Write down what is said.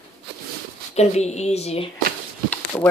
It's gonna be easy to wear.